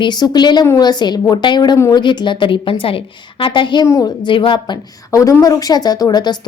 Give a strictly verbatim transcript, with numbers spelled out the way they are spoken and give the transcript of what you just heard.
सुकलेलं मूळ असेल, बोटा एवढं मूळ घेतलं तरी पण चालेल. आता हे मूळ जेव्हा आपण औदुंबर वृक्षाचं तोडत असतो.